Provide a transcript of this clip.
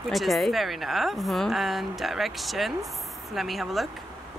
Which is fair enough. And directions, let me have a look.